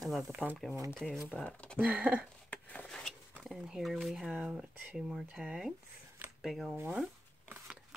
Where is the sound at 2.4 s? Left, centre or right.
Left.